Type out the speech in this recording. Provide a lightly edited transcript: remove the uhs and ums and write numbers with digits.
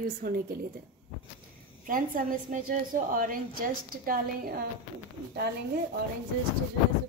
Use होने के लिए। फ्रेंड्स, हम इसमें जो है सो ऑरेंज जेस्ट डालेंगे। ऑरेंज जेस्ट जो है सो।